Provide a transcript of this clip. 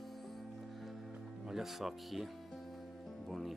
Olha só que bonito.